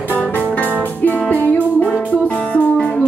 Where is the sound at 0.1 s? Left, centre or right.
Left.